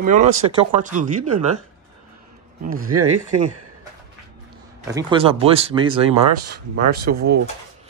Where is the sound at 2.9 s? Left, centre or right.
Right.